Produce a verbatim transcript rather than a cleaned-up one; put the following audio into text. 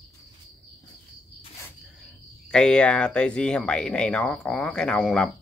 Cây tê giê hai bảy này nó có cái nòng là.